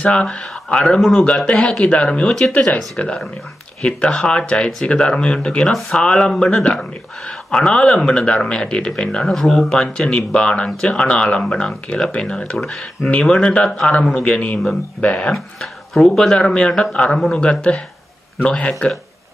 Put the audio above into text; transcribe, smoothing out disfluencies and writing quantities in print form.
නිසා අරමුණු ගත හැකි ධර්මයෝ චිත්තචෛතසික ධර්මයෝ. හිත හා චෛතසික ධර්මයන්ට කියන සාලම්බන ධර්මයෝ. අනාලම්බන ධර්ම හැටියට පෙන්වන රූපංච නිබ්බානංච අනාලම්බනං කියලා පෙන්වනවා. එතකොට නිවනටත් අරමුණු ගැනීම බෑ. රූප ධර්මයටත් අරමුණු ගත නොහැක.